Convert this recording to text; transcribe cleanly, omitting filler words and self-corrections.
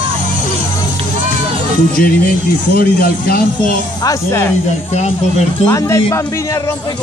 Suggerimenti fuori dal campo, fuori dal campo per tutti. Manda i bambini a rompere.